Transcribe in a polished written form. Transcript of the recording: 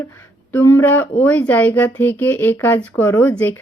তোমরা ওই জায়গা থেকে এ কাজ করো।